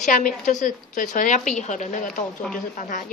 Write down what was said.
下面就是嘴唇要闭合的那个动作，就是帮他。